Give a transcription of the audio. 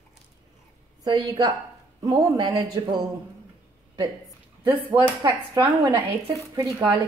So you got more manageable bits. This was quite strong when I ate it, pretty garlicky.